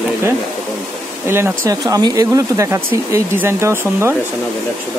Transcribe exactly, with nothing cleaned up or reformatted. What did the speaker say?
ওকে, এই লাইন হচ্ছে একশো। আমি এগুলো একটু দেখাচ্ছি, এই ডিজাইনটাও সুন্দর।